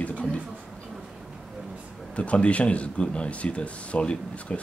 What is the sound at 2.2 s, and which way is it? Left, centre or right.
Speech, left.